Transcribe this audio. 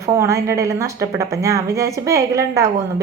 Phone അതിന്റെ ഇടയിൽ നഷ്ടപ്പെട്ടു. അപ്പം ഞാൻ വിചാരിച്ച് ബാഗിലുണ്ടാകുമെന്ന്.